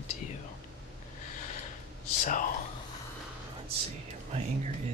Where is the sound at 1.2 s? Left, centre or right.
Left.